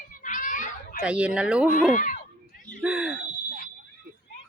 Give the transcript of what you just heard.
ใจเย็นนะลูก